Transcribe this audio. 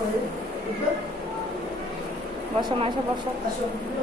বসো মাসে বসো।